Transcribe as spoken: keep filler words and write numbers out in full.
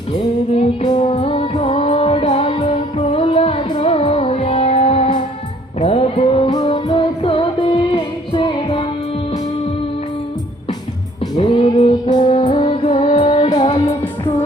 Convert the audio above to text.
యెరికో గోడలు కూలద్రోయ ప్రభువును స్తుతించెదం. యెరికో గోడలు.